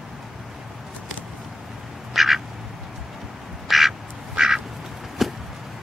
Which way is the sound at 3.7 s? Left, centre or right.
Centre.